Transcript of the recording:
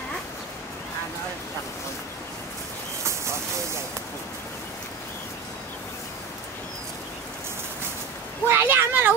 我来两。